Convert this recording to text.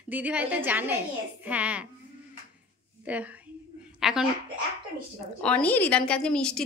দিদিভাই তো জানে। হ্যাঁ, তো এখন অনি রিদানকে আজকে মিষ্টি।